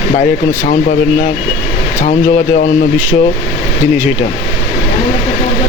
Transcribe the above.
বাইরের কোনো সাউন্ড পাবেন না। সাউন্ড জগতে অনন্য বিশ্ব জিনিস এটা।